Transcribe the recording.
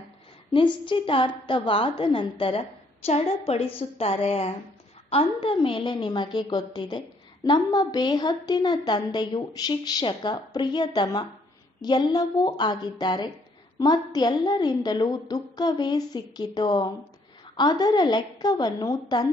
ನಿಶ್ಚಿತಾರ್ಥವಾದ ನಂತರ ಚಡಪಡಿಸುತ್ತಾರೆ. ಅಂದ ಮೇಲೆ ನಿಮಗೆ ಗೊತ್ತಿದೆ, ನಮ್ಮ ಬೇಹದ್ದಿನ ತಂದೆಯು ಶಿಕ್ಷಕ, ಪ್ರಿಯತಮ ಎಲ್ಲವೂ ಆಗಿದ್ದಾರೆ. ಮತ್ತೆಲ್ಲರಿಂದಲೂ ದುಃಖವೇ ಸಿಕ್ಕಿತು. ಅದರ ಲೆಕ್ಕವನ್ನು ತಂದೆ.